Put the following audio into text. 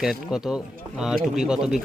Carat কত, টুকরি কত।